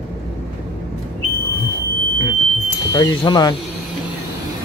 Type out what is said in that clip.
다시 서만.